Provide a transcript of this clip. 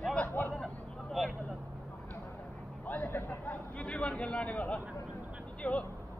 2-3-1 खेल्न आँटेको होला। के हो?